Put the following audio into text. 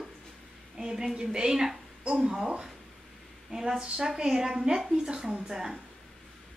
En je brengt je benen omhoog. En je laat ze zakken en je raakt net niet de grond aan.